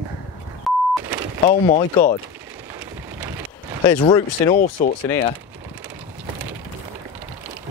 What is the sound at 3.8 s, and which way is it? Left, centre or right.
Speech, centre.